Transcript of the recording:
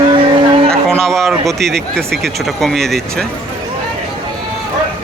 এখন আবার গতি দেখতেছি কিছুটা কমিয়ে দিচ্ছে।